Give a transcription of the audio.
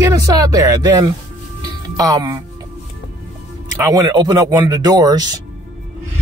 Get inside there. Then I went and opened up one of the doors.